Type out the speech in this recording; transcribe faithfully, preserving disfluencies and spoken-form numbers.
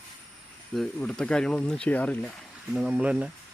ഇത് ഇവിടുത്തെ കാര്യങ്ങളൊന്നും ചെയ്യാറില്ല. പിന്നെ നമ്മൾ തന്നെ.